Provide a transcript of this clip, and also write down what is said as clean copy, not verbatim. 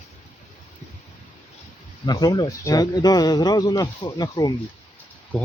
Нахромлювався? Да, зразу на хромлю. Кого?